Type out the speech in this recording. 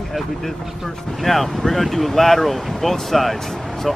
As we did for the first. Now, we're going to do a lateral both sides. So